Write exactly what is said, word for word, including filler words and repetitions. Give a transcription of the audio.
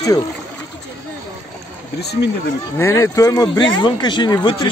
Бриз ми не да ми. Не, не, той има бриз вънкашен и вътрешен.